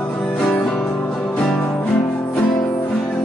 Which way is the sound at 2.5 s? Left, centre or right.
Centre.